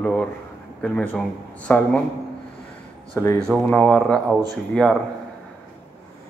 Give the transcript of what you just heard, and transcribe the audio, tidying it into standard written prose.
Color del mesón Salmon. Se le hizo una barra auxiliar.